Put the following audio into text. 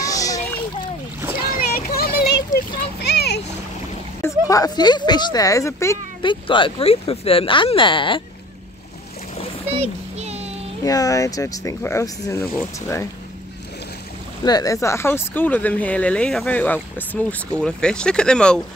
Charlie, I can't believe we found fish. There's quite a few fish there. There's a big, big group of them, and there. It's so cute. Yeah, I don't think what else is in the water though. Look, there's a whole school of them here, Lily. A very, well, a small school of fish. Look at them all.